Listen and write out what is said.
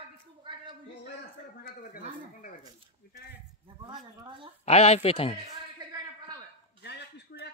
ଆয়, আয়, পেথাই।